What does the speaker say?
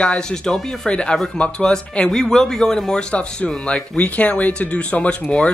Guys, just don't be afraid to ever come up to us, and we will be going to more stuff soon. Like, we can't wait to do so much more.